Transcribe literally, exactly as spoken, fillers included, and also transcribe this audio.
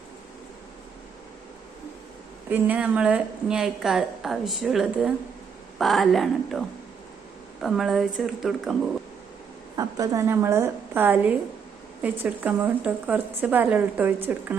പിന്നെ നമ്മൾ ഇനി അതിക്ക് ആവശ്യമുള്ളത് പാലാണ് കേട്ടോ. അപ്പം നമ്മൾ ചേർത്ത് കൊടുക്കാൻ പോകും. അപ്പോൾ തന്നെ നമ്മൾ പാല് വെച്ചെടുക്കാൻ പോകും കേട്ടോ. കുറച്ച് പാലാണ് കേട്ടോ ഒഴിച്ചെടുക്കണം.